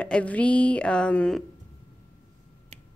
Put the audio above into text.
Every